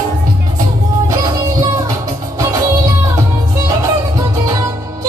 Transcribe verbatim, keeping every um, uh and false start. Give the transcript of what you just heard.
सुनो जमीला, हठीला, ऐसे दिल को जला।